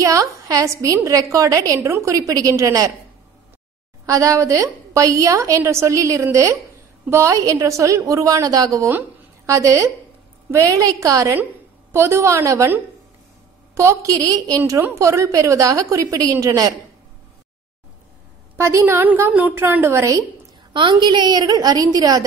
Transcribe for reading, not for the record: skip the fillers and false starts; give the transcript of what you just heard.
Has been recorded என்றும் குறிப்பிடுகின்றனர். அதாவது பையா என்ற சொல்லிலிருந்து பாய் என்ற சொல் உருவானதாகவும் அது வேலைக்காரன், பொதுவானவன், போக்கிரி என்றும் பொருள் பெறுவதாக குறிப்பிடுகின்றனர். 14ஆம் நூற்றாண்டு வரை ஆங்கிலேயர்கள் அறிந்திராத.